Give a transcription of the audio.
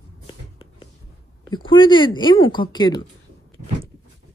これで絵も描ける。